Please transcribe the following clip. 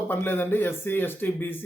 పని లేదండి. SC, ST, BC.